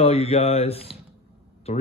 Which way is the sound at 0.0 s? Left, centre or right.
Centre.